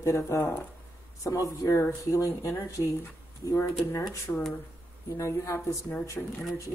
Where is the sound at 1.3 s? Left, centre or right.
Left.